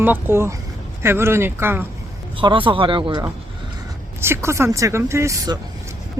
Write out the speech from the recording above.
먹고 배부르니까 걸어서 가려고요. 식후 산책은 필수.